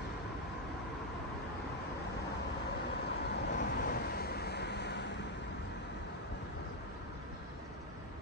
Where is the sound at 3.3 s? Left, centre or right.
Left.